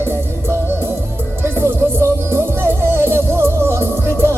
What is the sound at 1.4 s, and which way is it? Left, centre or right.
Music, right.